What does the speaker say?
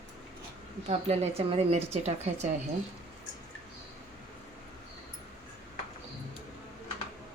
आता आपल्याला याच्यामध्ये मिरची टाकायची आहे.